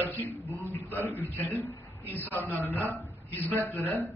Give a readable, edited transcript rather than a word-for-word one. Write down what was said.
Bulundukları ülkenin insanlarına hizmet veren.